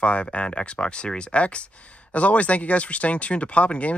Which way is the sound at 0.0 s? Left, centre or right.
Left.